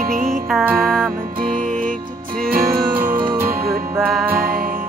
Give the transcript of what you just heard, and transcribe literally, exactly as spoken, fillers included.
Maybe I'm addicted to goodbye.